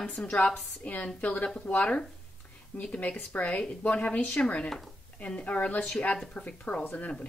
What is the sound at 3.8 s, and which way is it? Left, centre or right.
A woman's voice, left.